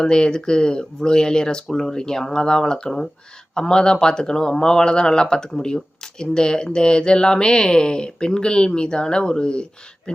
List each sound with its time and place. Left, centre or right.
0.0 s speech: centre